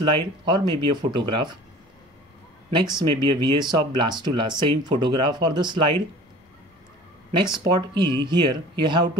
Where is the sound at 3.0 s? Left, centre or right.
Centre.